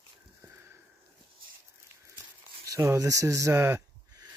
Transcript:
So this is